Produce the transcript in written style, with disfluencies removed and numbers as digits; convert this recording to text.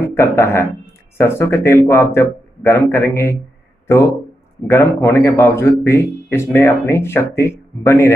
करता है। सरसों के तेल को आप जब गर्म करेंगे तो गर्म होने के बावजूद भी इसमें अपनी शक्ति बनी।